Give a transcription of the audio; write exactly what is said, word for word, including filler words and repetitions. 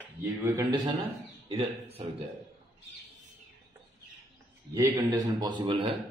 ये भी वही कंडीशन है, इधर सरक जाएगा। ये कंडीशन पॉसिबल है।